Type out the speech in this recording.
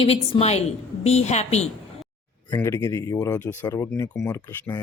With smile. Be happy. Venkatagiri Yuvaraju Sarvagna Kumar Krishna.